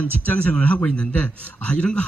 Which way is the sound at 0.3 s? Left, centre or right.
Left.